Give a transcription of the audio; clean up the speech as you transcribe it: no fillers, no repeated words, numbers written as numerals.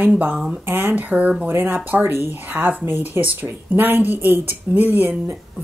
Sheinbaum and her Morena party have made history. 98 million